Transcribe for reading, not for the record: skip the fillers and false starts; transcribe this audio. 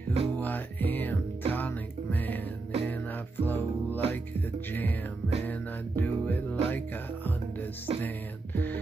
Who I am, Tonic Man, and I flow like a jam, and I do it like I understand.